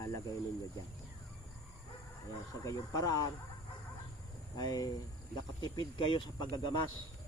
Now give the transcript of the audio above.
Lalagay ninyo dyan. Kaya sa gayong paraan ay nakatipid kayo sa paggagamas.